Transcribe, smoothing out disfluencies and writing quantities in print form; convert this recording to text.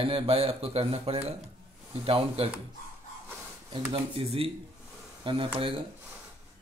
दाहिने बाएं आपको करना पड़ेगा, डाउन करके एकदम इजी करना पड़ेगा।